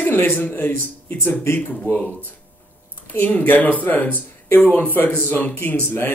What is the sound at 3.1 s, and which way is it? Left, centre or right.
Speech, left.